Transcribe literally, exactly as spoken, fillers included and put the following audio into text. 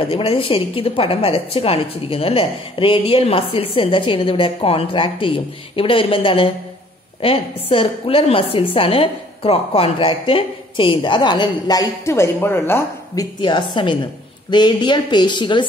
ഇവിടെ ശരിക്കും ഇത് പടം വരച്ച് കാണിച്ചിരിക്കുന്നു അല്ലേ? റേഡിയൽ മസിൽസ് എന്താ ചെയ്യുന്നത്? ഇവിടെ കോൺട്രാക്ട് ചെയ്യും. ഇവിടെ വരുമ്പോൾ എന്താണ്? സർക്കുലർ മസിൽസ് ആണ് കോൺട്രാക്ട് ചെയ്യുന്നത്. അതാണ് ലൈറ്റ് വരുമ്പോഴുള്ള വ്യത്യാസമെന്ന്. റേഡിയൽ പേശികൾ.